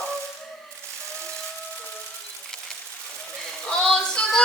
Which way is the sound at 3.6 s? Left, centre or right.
Centre.